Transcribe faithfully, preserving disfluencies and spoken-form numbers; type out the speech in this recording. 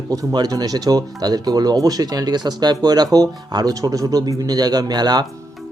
প্রথমবারের জন্য এসেছো, তাদেরকে বলবো অবশ্যই চ্যানেলটিকে সাবস্ক্রাইব করে রাখো। আরও ছোটো ছোটো বিভিন্ন জায়গার মেলা।